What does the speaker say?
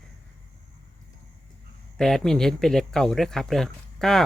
แต่แอดมินเห็นเป็นเลขเก้าเด้อครับเด้อ